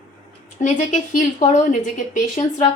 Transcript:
নিজেকে হিল করো, নিজেকে পেশেন্স রাখো।